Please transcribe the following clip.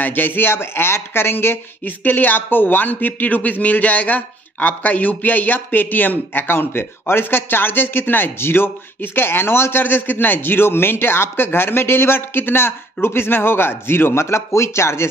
जैसे ही आप ऐड करेंगे इसके लिए आपको 150 रुपीज़ मिल जाएगा आपका यूपीआई या पेटीएम अकाउंट पे। और इसका चार्जेस कितना है? 0। इसका एनुअल चार्जेस कितना है? 0। मेंटेन आपके घर में डिलीवर कितना रुपीज़ में होगा? 0, मतलब कोई चार्जेस।